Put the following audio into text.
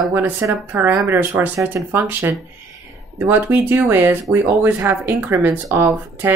Want to set up parameters for a certain function, what we do is we always have increments of 10,